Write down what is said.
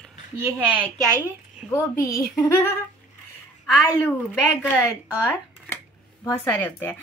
ये है क्या, ये गोभी, आलू, बैगन और बहुत सारे होते हैं।